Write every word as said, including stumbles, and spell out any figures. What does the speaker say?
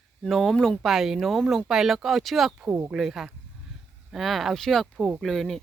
โน้มลงไป โน้มลงไปแล้วก็เอาเชือกผูกเลยค่ะ อ่าเอาเชือกผูกเลยนี่